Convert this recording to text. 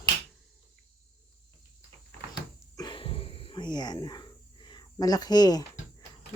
Ayan. Malaki.